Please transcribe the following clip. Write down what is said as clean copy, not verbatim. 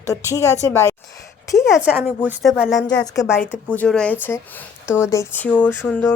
তো ঠিক আছে, বাই। ঠিক আছে, আমি বুঝতে পারলাম যে আজকে বাড়িতে পুজো রয়েছে। তো দেখছি ও সুন্দর।